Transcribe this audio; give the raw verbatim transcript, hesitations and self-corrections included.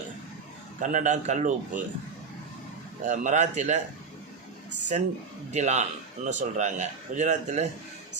கன்னடம் கல் உப்பு, மராத்தியில் சென்டிலான்னு சொல்கிறாங்க. குஜராத்தில்.